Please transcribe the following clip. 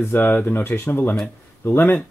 Is the notation of a limit. The limit